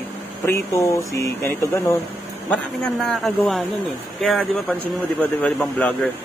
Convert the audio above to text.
Prito, si ganito ganon. Marami na nakakagawa nun eh. Kaya di ba pansin mo, di ba ibang vlogger,